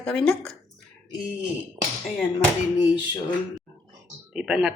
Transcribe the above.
Gawin nak? Ayan, marination. Di pa na.